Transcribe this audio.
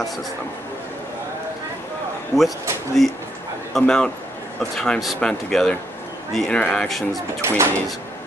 System. With the amount of time spent together, the interactions between these